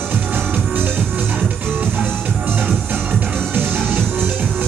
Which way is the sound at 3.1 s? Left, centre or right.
Right.